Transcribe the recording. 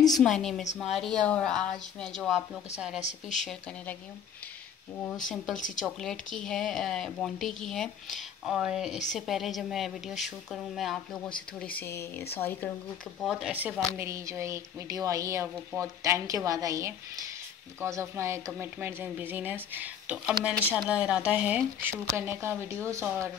My name is Maria और आज मैं जो आप लोगों के साथ रेसिपी शेयर करने लगी हूँ वो सिंपल सी चॉकलेट की है, बॉन्टी की है। और इससे पहले जब मैं वीडियो शुरू करूँ मैं आप लोगों से थोड़ी सी सॉरी करूँगी क्योंकि बहुत अरसे बाद मेरी जो है एक वीडियो आई है और वो बहुत टाइम के बाद आई है because of my commitments and busyness. तो अब मैं इंशाअल्लाह इरादा है शुरू करने का वीडियोस और।